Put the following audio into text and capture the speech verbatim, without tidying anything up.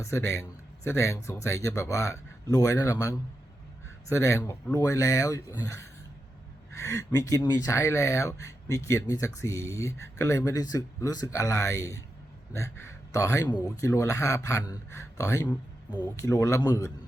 เสื้อแดง เสื้อแดงสงสัยจะแบบว่ารวยแล้วละมั้ง เสื้อแดงบอกรวยแล้ว มีกินมีใช้แล้ว มีเกียรติมีศักดิ์ศรี ก็เลยไม่ได้รู้สึกรู้สึกอะไร นะ ต่อให้หมูกิโลละห้าพัน ต่อให้หมูกิโลละหมื่น